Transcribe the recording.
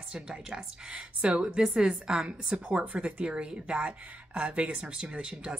And digest. So this is support for the theory that vagus nerve stimulation does